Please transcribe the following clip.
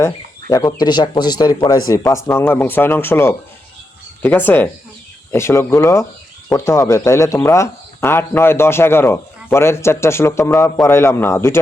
31 1 25 তারিখ পড়াইছি, 5 নং এবং 6 নং শ্লোক, ঠিক আছে? এই শ্লোকগুলো পড়তে হবে। তাইলে তোমরা 8, 9, 10, 11 পরের চারটা শ্লোক তোমরা পড়াইলাম না, দুইটা।